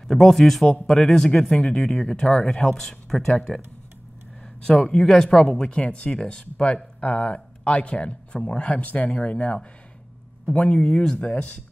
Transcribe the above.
They're both useful, but it is a good thing to do to your guitar. It helps protect it. So you guys probably can't see this, but I can from where I'm standing right now. When you use this,